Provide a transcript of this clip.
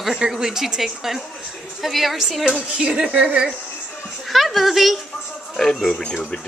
Would you take one? Have you ever seen her look cuter? Hi, Booby. Hey, Booby Dooby.